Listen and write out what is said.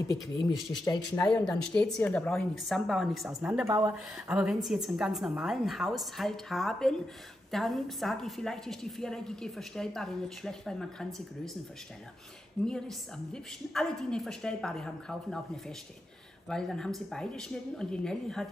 Bequem ist. Die stellt schnell und dann steht sie und da brauche ich nichts zusammenbauen, nichts auseinanderbauen. Aber wenn Sie jetzt einen ganz normalen Haushalt haben, dann sage ich, vielleicht ist die viereckige verstellbare nicht schlecht, weil man kann sie Größen verstellen. Mir ist es am liebsten, alle, die eine verstellbare haben, kaufen auch eine feste. Weil dann haben sie beide Schnitten und die Nelly hat